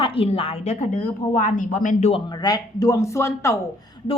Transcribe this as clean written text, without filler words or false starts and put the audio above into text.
อินหลายเด้อค่ะเด้อ เพราะว่านี่บ่แม่นดวงและดวงส่วนโต ด